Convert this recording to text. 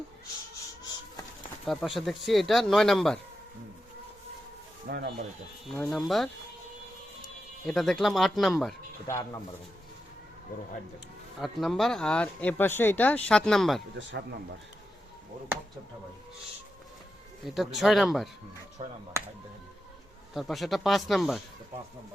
তার পাশে দেখছি এটা 9 নাম্বার। 9 নাম্বার এটা। 9 নাম্বার। এটা দেখলাম 8 নাম্বার। এটা 8 নাম্বার ভাই, গরু হাইট দেখেন। 8 নাম্বার। আর এ পাশে এটা 7 নাম্বার। এটা 7 নাম্বার, গরু খুব চ্যাপ্টা ভাই। এটা 6 নাম্বার। 6 নাম্বার, height দেখেন। তার পাশে এটা 5 নাম্বার। এটা 5 নাম্বার।